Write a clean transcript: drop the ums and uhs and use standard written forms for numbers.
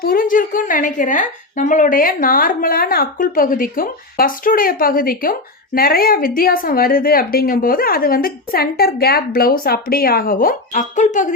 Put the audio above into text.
புரிஞ்சிருக்கும்னு நினைக்கிறேன். நம்மளுடைய நார்மலான அக்குள் பகுதிக்கும் பஸ்டுடைய பகுதிக்கும் நிறைய வித்தியாசம் வருது அப்படிங்கும்போது அது வந்து centre gap blouse அப்படியாகவும், அக்குள் பகுதி.